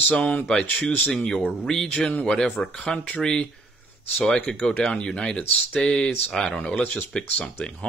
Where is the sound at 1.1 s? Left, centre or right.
Centre.